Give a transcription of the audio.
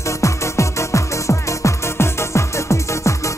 (no speech)